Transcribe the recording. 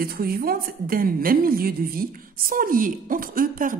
Êtres vivants d'un même milieu de vie sont liés entre eux par